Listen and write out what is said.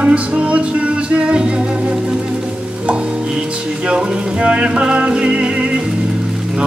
장소 주제에 이 지겨운 열망이.